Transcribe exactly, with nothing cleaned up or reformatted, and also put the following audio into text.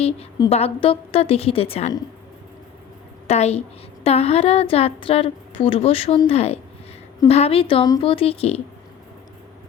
বাগদত্তা দেখিতে চান। তাই তাহারা যাত্রার পূর্ব সন্ধ্যায় ভাবী দম্পতিকে।